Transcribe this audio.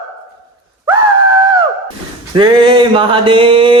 Jay Mahadev.